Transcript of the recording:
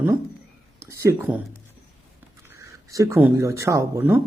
နော်8ခွန်8ခွန်ပြီးတော့6ပေါ့နော်။